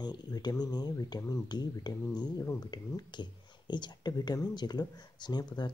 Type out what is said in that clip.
Vitamin A, vitamin D, vitamin E এবং vitamin K. এই চারটে ভিটামিন যেগুলো স্নেহ পদার্থ।